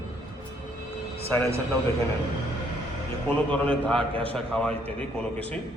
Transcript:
সাইলেন্সারটাও দেখে নেন যে কোনো ধরনের দাগ, ঘেঁষা খাওয়া ইত্যাদি কোনো কিছুই।